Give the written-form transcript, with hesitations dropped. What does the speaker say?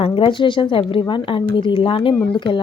Congratulations everyone, and మీరు ఇలానే ముందుకు.